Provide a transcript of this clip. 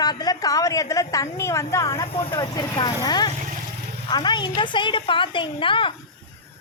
ஆற்றுல காவிரி ஆற்றுல தண்ணி வந்து அணை போட்டு வச்சுருக்காங்க. ஆனால் இந்த சைடு பார்த்தீங்கன்னா.